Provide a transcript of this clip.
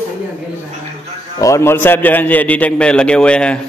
और मौलवी साहब जो हैं जी एडिटिंग पे लगे हुए हैं।